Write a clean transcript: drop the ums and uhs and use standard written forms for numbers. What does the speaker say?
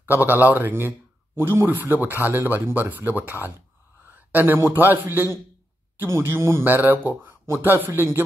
Ka baka la goreng Modimo re file botlhale le badimo ba re file botlhale. And-e motho a fileng ke Modimo mmereko, motho a fileng ke.